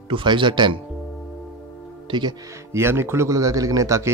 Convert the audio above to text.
2 5 10, ठीक है। ये आपने खुले खुले करके लिखना है ताकि।